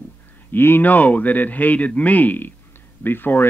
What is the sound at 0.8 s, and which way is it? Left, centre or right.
Speech, left.